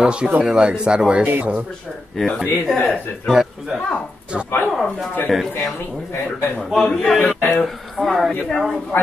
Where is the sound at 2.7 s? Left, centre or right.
Centre.